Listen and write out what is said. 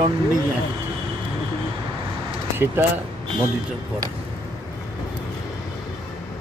সেটা মনিটর করা।